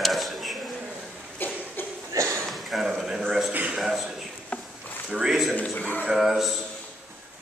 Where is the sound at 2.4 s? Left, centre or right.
Centre.